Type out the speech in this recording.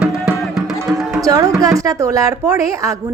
চড়ক গাছটা তোলার পরে আগুন।